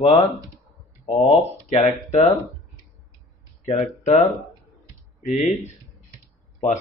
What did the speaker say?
Of character is.